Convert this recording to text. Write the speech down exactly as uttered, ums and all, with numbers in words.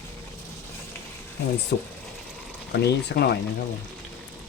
ให้มันสุก กว่านี้สักหน่อยนะครับผม